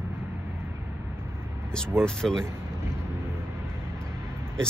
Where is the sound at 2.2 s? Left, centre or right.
Centre.